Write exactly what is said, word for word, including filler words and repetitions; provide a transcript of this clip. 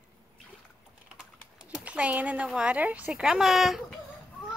You playing in the water? Say, Grandma.